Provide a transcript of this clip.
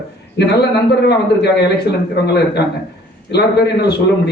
இங்கே நல்ல நண்பர்களாக வந்திருக்காங்க, எலெக்ஷனில் இருக்கிறவங்களாம் இருக்காங்க. எல்லாரும் பேரும் என்னால் சொல்ல முடியாது.